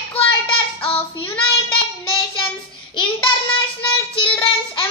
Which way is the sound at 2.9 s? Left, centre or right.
Left.